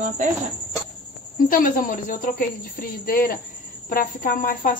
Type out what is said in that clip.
Até já. Então, meus amores, eu troquei de frigideira pra ficar mais fácil.